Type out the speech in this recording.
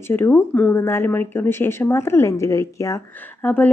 ഒരു 3-4 മണിക്കൂറിന് ശേഷം മാത്രം ലഞ്ച് കഴിക്കുക. അതുപോലെ.